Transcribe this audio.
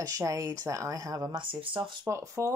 A shade that I have a massive soft spot for.